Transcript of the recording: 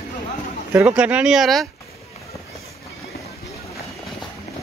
तेरे को करना नहीं आ रहा?